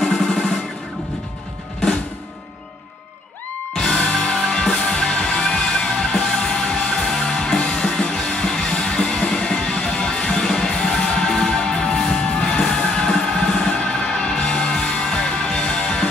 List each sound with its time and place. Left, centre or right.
0.0 s music: centre
3.7 s music: centre
12.9 s a sound: centre
13.8 s music: centre